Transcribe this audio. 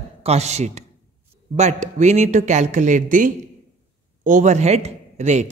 cost sheet. But we need to calculate the overhead rate.